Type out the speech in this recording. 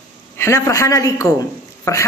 حنا فرحانة لكم.